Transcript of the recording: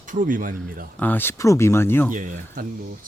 10% 미만입니다. 아, 10% 미만이요? 예, 한 뭐.